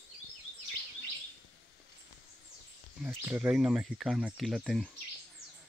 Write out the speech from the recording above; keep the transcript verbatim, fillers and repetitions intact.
Nuestra reina mexicana, aquí la ten.